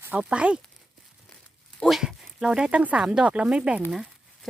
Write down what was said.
เอาไป อุ้ยเราได้ตั้ง3 ดอกเราไม่แบ่งนะ